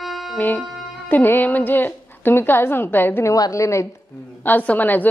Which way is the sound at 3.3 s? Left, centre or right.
Left.